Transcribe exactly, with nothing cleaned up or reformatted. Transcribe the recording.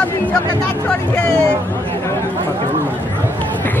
अभी यो कता छोड़िए।